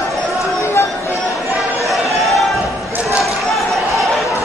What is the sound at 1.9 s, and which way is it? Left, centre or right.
Chatter, centre.